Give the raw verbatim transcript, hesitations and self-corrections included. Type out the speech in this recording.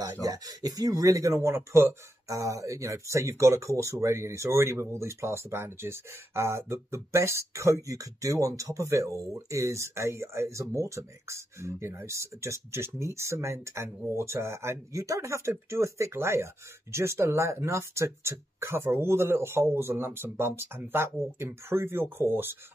So. Yeah. If you're really gonna wanna put, uh, you know, say you've got a course already and it's already with all these plaster bandages, uh, the, the best coat you could do on top of it all is a, is a mortar mix, Mm. you know, just, just neat cement and water, and you don't have to do a thick layer, just a la- enough to, to cover all the little holes and lumps and bumps, and that will improve your course.